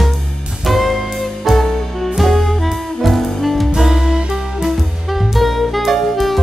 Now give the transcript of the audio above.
(no speech)